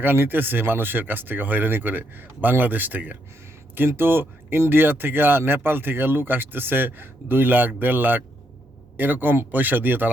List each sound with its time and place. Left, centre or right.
0.0 s speech: right